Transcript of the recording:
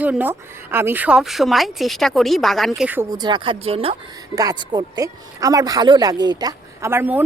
জন্য আমি সব সময় চেষ্টা করি বাগানকে সবুজ রাখার জন্য গাছ করতে। আমার ভালো লাগে এটা, আমার মন।